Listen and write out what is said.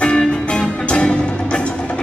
(no speech)